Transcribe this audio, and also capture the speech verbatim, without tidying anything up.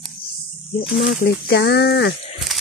เยอะมากเลยจ้า